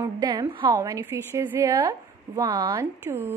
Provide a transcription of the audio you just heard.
Them how many fishes here? 1, 2,